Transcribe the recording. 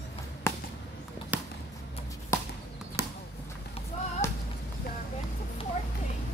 Love, 7-14.